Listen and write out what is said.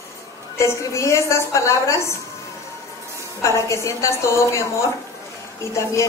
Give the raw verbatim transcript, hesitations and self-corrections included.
Te escribí estas palabras para que sientas todo mi amor y también.